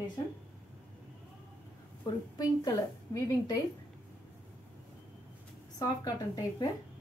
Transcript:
ஒரு pink colour weaving type, soft cotton type.